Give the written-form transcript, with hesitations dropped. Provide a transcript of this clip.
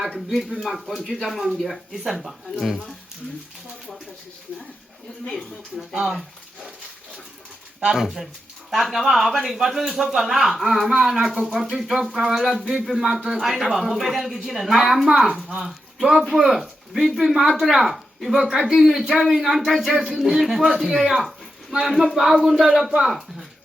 నాకు బీపీ మాకు కొంచెం ఉంది. ఇస్తాను పా. తాతకమ్మా, అబ్బా, నీకు బట్టలు సోప్ కావాలా? అమ్మా, నాకు కొత్త సోప్ కావాలా, బీపీ మాత్రం. ఆయన బా, 30 దానికి ఇచ్చిన. మా అమ్మ సోపు, బీపీ మాత్ర, ఇగో కటింగ్ షేవింగ్ అంతా చేసి నీళ్ళు పోసి అయ్యా. మా అమ్మ బాగుండాలప్ప.